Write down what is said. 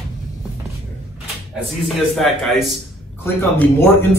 As easy as that, guys. Click on the more info.